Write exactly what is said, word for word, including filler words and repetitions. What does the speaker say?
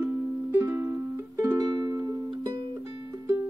(no speech)